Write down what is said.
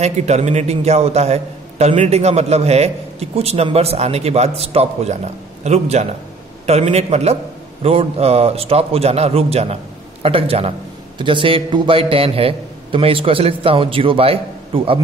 है कि टर्मिनेटिंग क्या होता है। टर्मिनेटिंग का मतलब है कि कुछ नंबर्स आने के बाद स्टॉप हो जाना, रुक जाना। टर्मिनेट मतलब रोड स्टॉप हो जाना, रुक जाना, अटक जाना। तो जैसे 2/10 है तो मैं इसको ऐसे लिखता हूँ 0/2। अब।